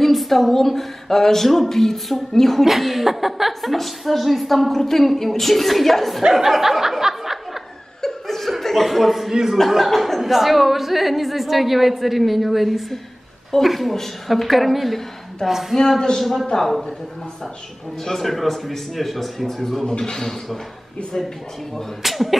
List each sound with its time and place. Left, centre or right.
0.0 s speech: centre
2.6 s a woman's voice: centre
6.3 s a sound: centre
8.0 s laughter: centre
8.5 s a man's voice: centre
9.3 s speech: centre
9.7 s a woman's voice: centre
10.3 s a woman's voice: centre
16.2 s a woman's voice: centre
18.0 s a woman's voice: centre
19.8 s a man's voice: left
22.0 s a woman's voice: centre